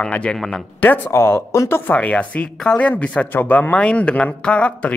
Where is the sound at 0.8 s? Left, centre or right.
Left.